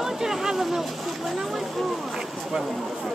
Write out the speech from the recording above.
I didn't have a milkshake when I went home.